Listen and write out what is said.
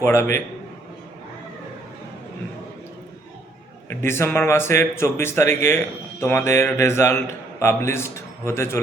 করাবে। ডিসেম্বর মাসের 24 তারিখে তোমাদের রেজাল্ট পাবলিশড হতে চলে।